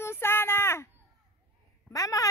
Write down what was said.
Susana. Vamos.